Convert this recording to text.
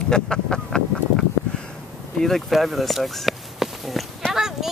You look fabulous, Hux. Yeah. How about me?